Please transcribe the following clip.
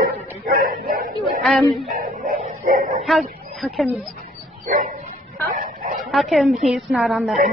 How come he's not on the